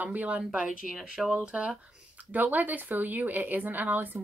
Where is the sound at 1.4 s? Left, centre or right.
Right.